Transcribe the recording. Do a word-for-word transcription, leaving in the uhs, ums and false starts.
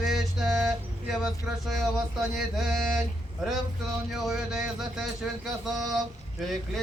Вічне, я воскрешу його в останній день. Рим сказав нього юдеї за те, що він казав, що як.